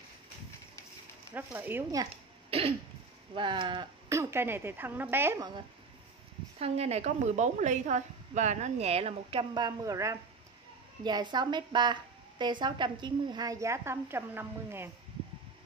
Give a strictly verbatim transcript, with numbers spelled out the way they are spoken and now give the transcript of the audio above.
Rất là yếu nha. Và cây này thì thân nó bé mọi người. Thân cây này có mười bốn ly thôi và nó nhẹ là một trăm ba mươi gam, dài sáu mét ba, T sáu trăm chín mươi hai, giá tám trăm năm mươi ngàn.